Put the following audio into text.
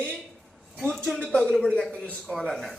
కూర్చుండి తగులుబడి లెక్క చూసుకోవాలన్నాడు.